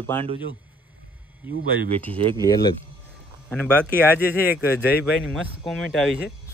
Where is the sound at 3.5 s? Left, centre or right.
Centre.